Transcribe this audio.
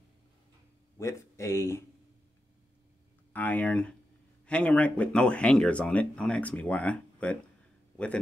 With a iron hanging rack with no hangers on it. Don't ask me why, but with an